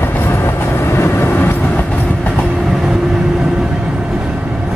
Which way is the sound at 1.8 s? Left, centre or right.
Centre.